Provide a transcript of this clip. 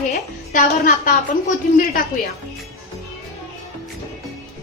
आहे. त्यावर आता आपण कोथिंबीर टाकूया.